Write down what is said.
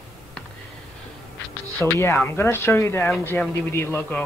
So yeah, I'm gonna show you the MGM DVD logo.